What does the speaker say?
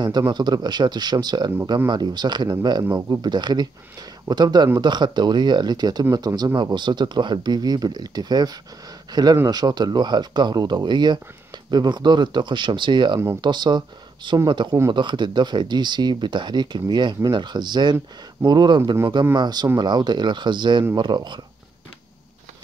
عندما تضرب أشعة الشمس المجمع ليسخن الماء الموجود بداخله، وتبدأ المضخة الدورية التي يتم تنظيمها بواسطة لوحة PV بالالتفاف خلال نشاط اللوحة الكهروضوئية بمقدار الطاقة الشمسية الممتصة، ثم تقوم مضخة الدفع DC بتحريك المياه من الخزان مرورا بالمجمع ثم العودة إلى الخزان مرة أخرى.